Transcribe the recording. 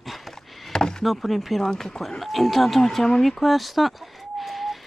Dopo riempirò anche quella. Intanto mettiamogli questa.